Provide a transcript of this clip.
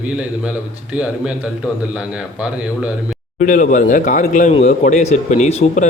வீலை இது மேலே வச்சுட்டு அருமையாக தள்ளிட்டு வந்துடலாங்க. பாருங்கள் எவ்வளோ அருமையாக. வீடியோவில் பாருங்கள், காருக்கெல்லாம் இவங்க கொடையை செட் பண்ணி சூப்பராக.